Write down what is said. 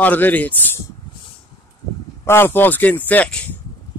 Lot of idiots. A lot of fog's getting thick.